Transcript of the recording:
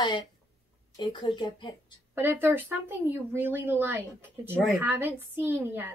It could get picked. But if there's something you really like that you haven't seen yet,